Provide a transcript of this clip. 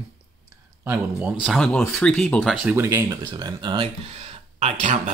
I won once. I was one of three people to actually win a game at this event, and I count that.